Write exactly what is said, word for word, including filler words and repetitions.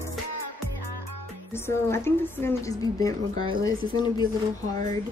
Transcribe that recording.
So I think this is gonna just be bent regardless. It's gonna be a little hard.